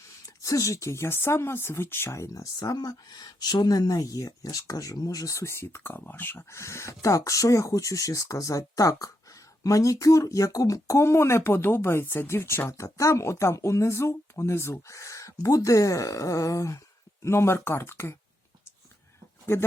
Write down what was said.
Це життя. Я сама звичайна, сама, що не на є. Я ж кажу, може, сусідка ваша. Так, що я хочу ще сказати? Так, манікюр, кому не подобається, дівчата, там, отам унизу буде номер картки.